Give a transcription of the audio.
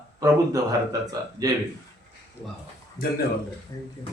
प्रबुद्ध भारताचा. जय भीम. धन्यवाद.